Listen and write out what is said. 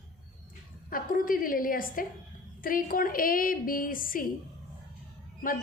आकृती दिलेली असते. त्रिकोण ABC.